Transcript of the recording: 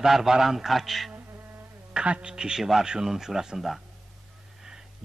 Varan kaç kişi var şunun şurasında?